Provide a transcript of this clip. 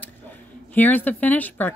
Here's the finished brick.